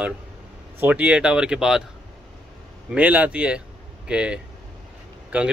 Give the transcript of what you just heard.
और 48 आवर के बाद मेल आती है कि।